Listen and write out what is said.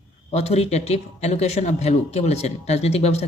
Authoritative allocation of value কে বলেছেন? রাজনৈতিক ব্যবস্থা।